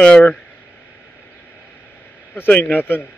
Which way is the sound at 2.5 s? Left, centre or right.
Left.